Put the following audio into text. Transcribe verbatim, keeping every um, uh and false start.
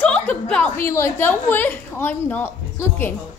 Talk about me like that when I'm not looking.